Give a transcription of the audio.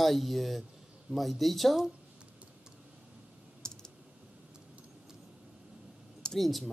My data, print.